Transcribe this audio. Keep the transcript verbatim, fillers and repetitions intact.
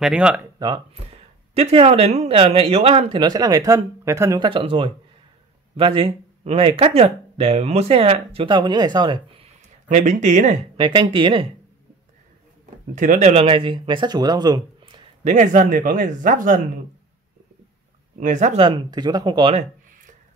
Ngày Đinh Hợi đó. Tiếp theo đến à, ngày Yếu An thì nó sẽ là ngày Thân, ngày Thân chúng ta chọn rồi. Và gì? Ngày Cát Nhật để mua xe chúng ta có những ngày sau này. Ngày Bính Tý này, ngày Canh Tý này thì nó đều là ngày gì? Ngày sát chủ đang dùng. Đến ngày Dần thì có ngày Giáp Dần, ngày Giáp Dần thì chúng ta không có này.